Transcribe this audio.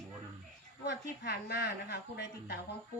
บน งวดที่ผ่านมานะคะ ผู้ใดติดตามของปู